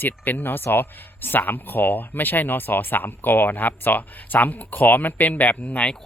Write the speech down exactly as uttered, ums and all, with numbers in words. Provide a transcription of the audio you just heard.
สิทธิ์เป็นนสสามขอไม่ใช่นสสามกนะครับสสามขอมันเป็นแบบไหน